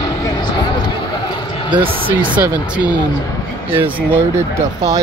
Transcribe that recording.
This C-17 is loaded to